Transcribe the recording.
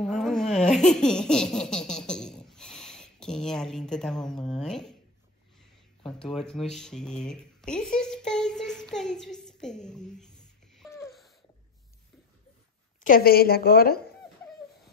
Mamãe. Quem é a linda da mamãe? Enquanto o outro não chega. Os pés, os pés, os pés. Quer ver ele agora?